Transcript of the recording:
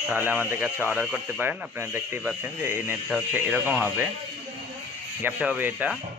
তাহলে আমাদের কাছে অর্ডার করতে পারেন। আপনারা দেখতেই পাচ্ছেন যে এই নেটটা হচ্ছে এরকম হবে, গ্যাপটা হবে এটা।